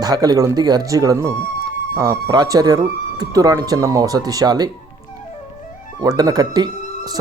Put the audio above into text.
ದಾಖಲೆಗಳೊಂದಿಗೆ ಅರ್ಜಿಗಳನ್ನು ಪ್ರಾಚಾರ್ಯರು, ಕಿತ್ತೂರು ರಾಣಿ ಚೆನ್ನಮ್ಮ ವಸತಿ ಶಾಲೆ, ವಡ್ಡನಕಟ್ಟಿ.